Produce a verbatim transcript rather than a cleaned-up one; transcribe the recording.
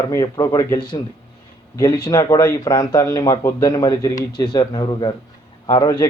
Army ఎప్పుడో కూడా గెలిచింది. గెలిచినా కూడా ఈ ప్రాంతాలని మాకు వద్దని మళ్ళీ తిరిగి ఇచ్చేశారు నెహ్రూ గారు. ఆ రోజే.